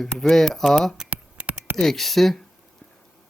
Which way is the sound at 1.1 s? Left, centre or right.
Right.